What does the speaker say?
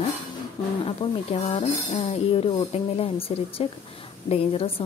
അപ്പോൾ മിക്കവാറും ഈ ഒരു വോട്ടിംഗ് നില അനുസരിച്ച് ഡേഞ്ചറസ്.